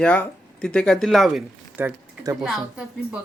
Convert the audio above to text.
या तिथे काहीतरी लावेल त्या त्या लावतात मी.